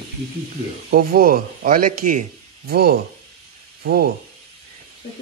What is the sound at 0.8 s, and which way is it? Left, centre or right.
Speech, right.